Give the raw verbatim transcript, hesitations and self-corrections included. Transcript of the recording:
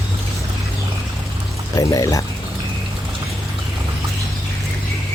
ไปไหนละ